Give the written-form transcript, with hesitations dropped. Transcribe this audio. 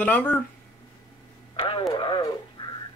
The number? Oh.